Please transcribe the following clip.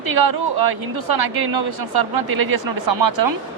గారు Hindustan agri innovation తరఫున తెలియజేసినటువంటి సమాచారం.